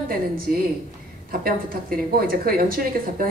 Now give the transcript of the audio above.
되는지 답변 부탁드리고 이제 그 연출님께서 답변.